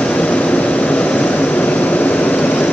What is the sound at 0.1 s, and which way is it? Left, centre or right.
Vehicle, left.